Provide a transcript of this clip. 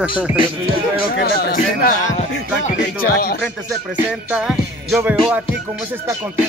Yo soy el güero que representa. Tranquilito, aquí frente se presenta. Yo veo aquí cómo se está contento.